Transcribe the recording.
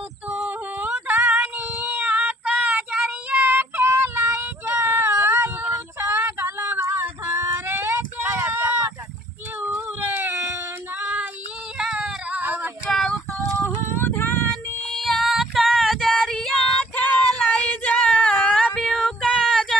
तू धनिया कजरिया खेलाई जायु छगलवा धारे जायु रे नाई हरावा। जाऊ तू धनिया कजरिया खेलाई जा बिउ।